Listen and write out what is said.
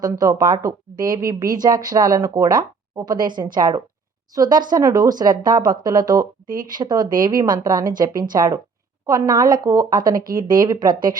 పాటు దేవి బీజాక్షరాలను కూడా ఉపదేశించాడు. సుదర్శనుడు శ్రద్ధాభక్తులతో దీక్షతో దేవీ మంత్రాన్ని జపించాడు. కొన్నాళ్లకు అతనికి దేవి ప్రత్యక్ష.